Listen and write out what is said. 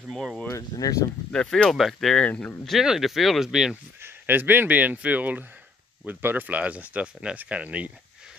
Some more woods, and there's that field back there, and generally the field has been being filled with butterflies and stuff, and that's kind of neat.